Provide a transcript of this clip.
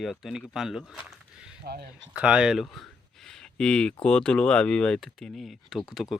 తునికి పండ్లు, కాయలు ఈ కోతులు అవి ఇవి అయితే తిని తొక్కు తొక్కు.